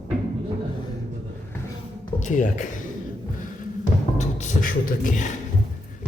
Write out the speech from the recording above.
Так. Тут це що таке?